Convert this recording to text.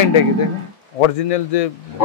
কি দেখেন অরিজিনাল যে।